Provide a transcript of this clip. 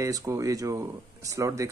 इसको ये जो स्लॉट देख।